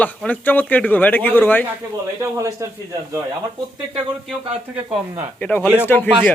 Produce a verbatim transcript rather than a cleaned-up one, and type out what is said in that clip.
অনেক চমৎকার একটি গরু ভাই, এটা কি গরু ভাই? কাকে বলে? এটা হলস্টাইন ফ্রিজিয়ান জয়। আমার প্রত্যেকটা গরু কেউ কার থেকে কম না। এটা হলস্টাইন ফ্রিজিয়ান।